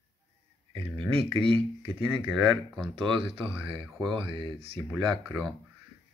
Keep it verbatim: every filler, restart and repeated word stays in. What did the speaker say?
El mimicry, que tiene que ver con todos estos eh, juegos de simulacro.